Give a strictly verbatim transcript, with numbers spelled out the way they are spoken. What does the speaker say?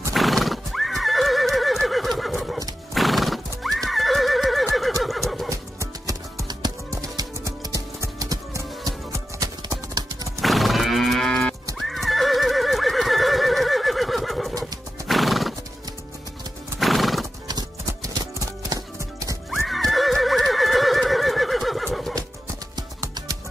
(no speech)